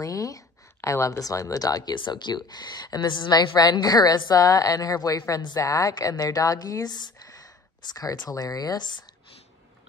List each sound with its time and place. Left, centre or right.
0.0 s a sound: left
1.2 s a woman's voice: left
2.0 s a woman's voice: left